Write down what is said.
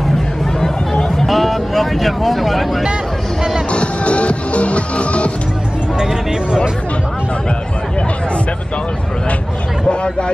Well, if you get home right away. Can I get a name for it? Not bad, but $7 for that. Bar guy.